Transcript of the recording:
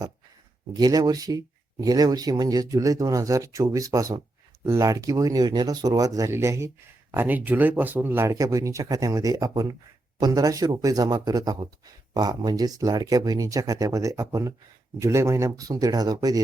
गेल्या वर्षी म्हणजेच जुलै 2024पासून लाडकी बहीण योजनेला सुरुवात झालेली आहे आणि जुलैपासून लाडक्या बहिणीच्या खात्यामध्ये आपण 1500 रुपये जमा करत आहोत. पहा, म्हणजेच लाडक्या बहिणीच्या खात्यामध्ये आपण जुलै महिन्यापासून 1500 रुपये देत.